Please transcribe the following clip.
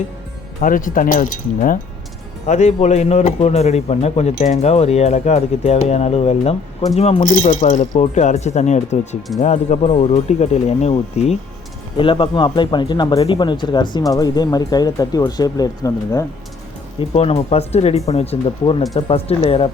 அரைச்சி தனியாக வச்சுக்கோங்க. அதே போல் இன்னொரு பூரணம் ரெடி பண்ண கொஞ்சம் தேங்காய், ஒரு ஏலக்காய், அதுக்கு தேவையான அளவு வெல்லம், கொஞ்சமாக முந்திரி பருப்பு அதில் போட்டு அரைச்சி தனியாக எடுத்து வச்சுக்கோங்க. அதுக்கப்புறம் ஒரு ரொட்டி கட்டையில் எண்ணெய் ஊற்றி எல்லா பக்கமும் அப்ளை பண்ணிவிட்டு நம்ம ரெடி பண்ணி வச்சுருக்க அரிசி மாவை இதே மாதிரி கையில் தட்டி ஒரு ஷேப்பில் எடுத்துகிட்டு வந்துடுங்க. இப்போது நம்ம ஃபஸ்ட்டு ரெடி பண்ணி வச்சிருந்த பூரணத்தை ஃபஸ்ட்டு லேயராக.